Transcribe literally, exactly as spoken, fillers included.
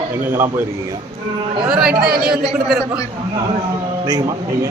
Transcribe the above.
எங்கெங்கெல்லாம் போயிருக்கீங்க? ஒரே ஒரு வாட்டி தான் வெளியே வந்து கொடுத்துருப்போம். நீங்கம்மா, நீங்கள்?